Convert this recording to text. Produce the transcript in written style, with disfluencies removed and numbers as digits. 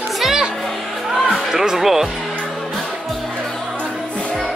Þetta er rosa flott.